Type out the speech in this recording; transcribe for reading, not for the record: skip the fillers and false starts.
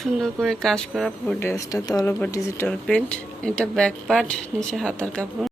সুন্দর করে কাজ করা পুরো ড্রেসটা, all over digital print. এটা ব্যাক পার্ট, নিচে হাতার কাপড়।